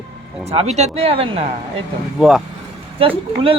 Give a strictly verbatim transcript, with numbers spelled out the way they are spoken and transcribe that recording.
চাবিটা দিয়ে যাবেন না, এই তো। বাহ। জাস্ট খুলে।